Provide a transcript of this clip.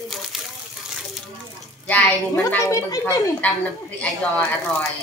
ยายนี่มานั่งเบิ่งเขาตำน้ำพริกอายออร่อย